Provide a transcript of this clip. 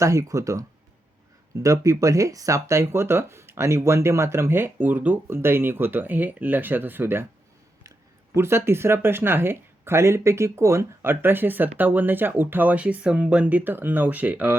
होतं. The people हे साप्ताहिक होतं आणि वंदे मातरम हे उर्दू दैनिक होतं, हे लक्षात असू द्या. पुढचा तिसरा प्रश्न आहे, खालीलपैकी कोण 1857च्या उठावाशी संबंधित नवशे?